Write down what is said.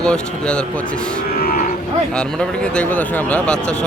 August 2025। আর মোটামুটি কিন্তু দেখবো দর্শক আমরা বাচ্চা।